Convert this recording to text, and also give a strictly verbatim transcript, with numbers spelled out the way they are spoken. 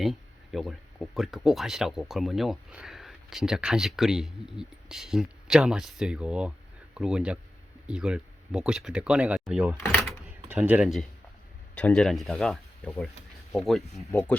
요걸 꼭 그렇게 꼭 하시라고. 그러면요, 진짜 간식거리 진짜 맛있어요, 이거. 그리고 이제 이걸 먹고 싶을 때 꺼내가지고 요 전자레인지 전자레인지다가 요걸 먹고 먹고.